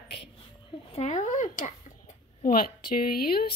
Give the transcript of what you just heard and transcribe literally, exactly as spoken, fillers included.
What do you